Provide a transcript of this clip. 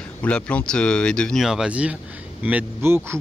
Où la plante est devenue invasive, ils mettent beaucoup,